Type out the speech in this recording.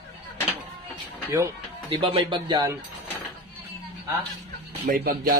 Yung, di ba may bag dyan? Ha? May bag dyan.